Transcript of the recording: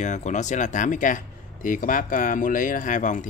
Của nó sẽ là 80k. Thì các bác muốn lấy hai vòng thì.